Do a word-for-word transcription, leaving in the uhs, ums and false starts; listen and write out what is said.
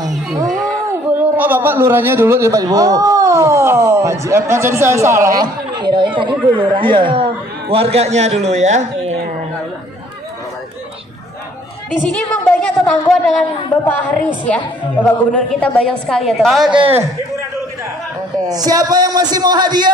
Oh, Ibu Lurah. Oh, Bapak lurahnya dulu ya Pak Ibu. Oh. Pak G M kan jadi saya salah. Kirain tadi Bu Lurah. Iya. Warganya dulu ya. Iya. Di sini emang banyak tetangga dengan Bapak Haris ya. Bapak Gubernur kita banyak sekali ya tetangga. Oke. Oke. Siapa yang masih mau hadiah?